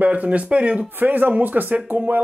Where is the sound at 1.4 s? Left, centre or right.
Right.